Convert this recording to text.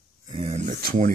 And the 20.